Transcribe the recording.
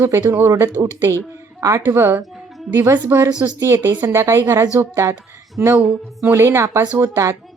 झोपेतून ओरडत उठते. आठवं, दिवसभर सुस्ती येते, संध्याकाळी घरात झोपतात. 9, मुले नापास होतात.